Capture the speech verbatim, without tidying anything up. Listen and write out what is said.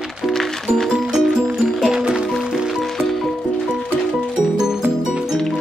แกะ